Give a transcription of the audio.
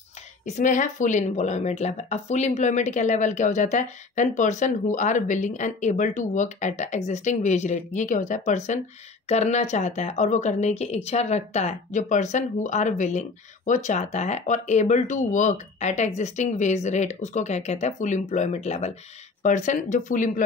इसमें है full employment level. अब फुल एम्प्लॉयमेंट क्या लेवल क्या हो जाता है, when person who are willing and able to work at existing wage rate. ये क्या होता है, पर्सन करना चाहता है और वो करने की इच्छा रखता है, जो person who are willing वो चाहता है और able to work at existing wage rate, उसको क्या कहते हैं, full employment level. Person जो फुल एम्प्लॉयमेंट।